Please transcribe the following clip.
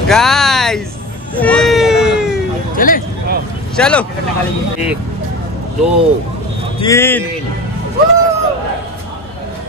Guys चले चलो. 1, 2, 3.